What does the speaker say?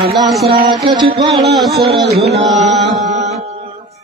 لاس راکړه چې دواړه سره ځونه.